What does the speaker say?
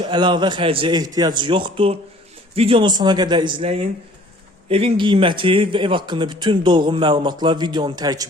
Əlavə xərcə ehtiyac yoxdur. Videonun sona qədər izləyin. Evin qiyməti və ev haqqında bütün dolğun məlumatlar videonun tərkibində.